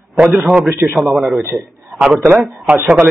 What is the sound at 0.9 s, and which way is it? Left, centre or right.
Speech, centre.